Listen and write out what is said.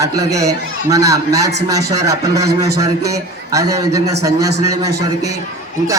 అట్లాగే మన maths master Appalaraju మాస్టర్కి, అదేవిధంగా సన్యాసిని మాస్టర్కి, ఇంకా.